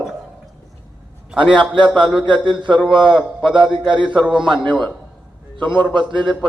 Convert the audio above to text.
आणि आपल्या तालुक्यातील सर्व पदाधिकारी, सर्व मान्यवर, समोर बसलेले.